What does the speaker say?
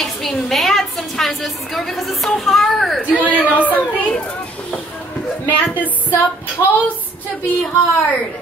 Makes me mad sometimes, Mrs. Gilbert, because it's so hard. Do you want to know something? Math is supposed to be hard.